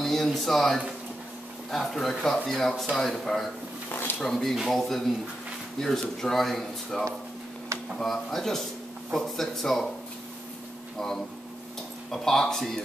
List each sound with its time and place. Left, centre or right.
0.0 s a man's voice: centre
3.9 s a sound: left
4.2 s a man's voice: centre
11.0 s speech: centre